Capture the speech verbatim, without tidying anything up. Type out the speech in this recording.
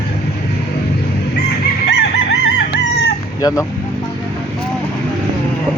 Yan, no?